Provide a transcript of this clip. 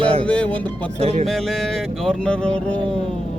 ಒಂದು ಪತ್ರದ ಮೇಲೆ ಗವರ್ನರ್ ಅವರು.